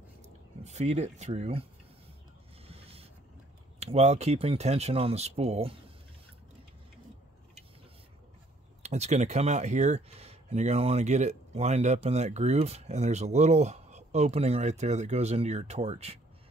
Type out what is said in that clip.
And feed it through while keeping tension on the spool. It's going to come out here, and you're going to want to get it lined up in that groove, and there's a little opening right there that goes into your torch.